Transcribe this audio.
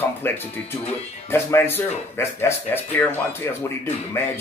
Complexity to it. That's Mancero. That's Pierre Montez, what he do. The man.